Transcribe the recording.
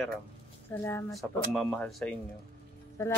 Ram sa Salamat po. pagmamahal sa inyo.